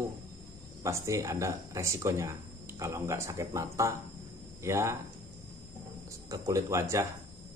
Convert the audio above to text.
Pasti ada resikonya. Kalau nggak sakit mata ya ke kulit wajah.